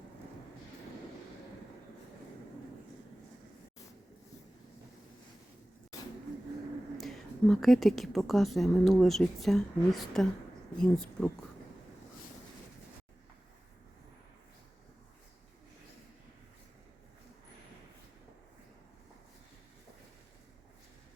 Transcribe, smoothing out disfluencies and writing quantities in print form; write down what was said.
Макет, який показує минуле життя міста Інсбрук.